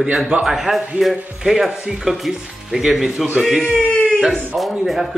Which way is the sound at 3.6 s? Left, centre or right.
Centre.